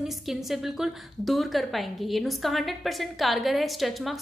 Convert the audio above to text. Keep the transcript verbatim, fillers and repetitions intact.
Skin से बिल्कुल दूर कर पाएंगे। ये नुस्खा हंड्रेड परसेंट कारगर है स्ट्रेच मार्क्स।